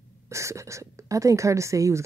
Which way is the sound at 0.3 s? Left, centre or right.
Right.